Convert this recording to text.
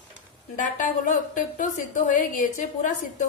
ডাঁটাগুলো একটু একটু সিদ্ধ হয়ে গিয়েছে, পুরা সিদ্ধ।